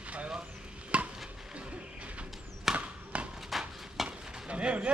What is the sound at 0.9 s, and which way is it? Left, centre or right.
Stir, right.